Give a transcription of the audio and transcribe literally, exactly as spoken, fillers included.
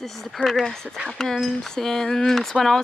This is the progress that's happened since when I was